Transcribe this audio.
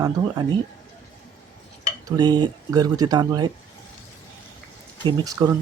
तांदूळ आणि थोडे घरगुती तांदूळ आहेत, ते मिक्स करून.